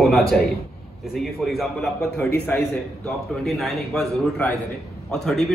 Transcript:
होना चाहिए। जैसे कि फॉर एग्जांपल आपका 30 साइज है तो आप 29 एक बार ज़रूर ट्राई करें और 30 भी।